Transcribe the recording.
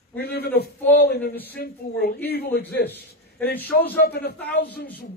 We live in a fallen and a sinful world. Evil exists. And it shows up in a thousands of